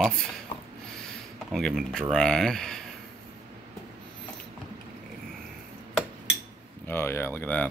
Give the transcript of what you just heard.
Off. I'll give them a dry. Oh yeah, look at that.